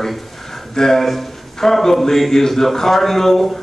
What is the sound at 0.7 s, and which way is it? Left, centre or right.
A man's voice, centre.